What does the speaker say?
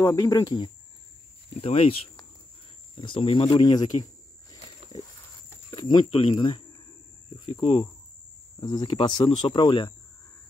Uma bem branquinha. Então é isso. Elas estão bem madurinhas aqui. Muito lindo, né? Eu fico às vezes aqui passando só pra olhar.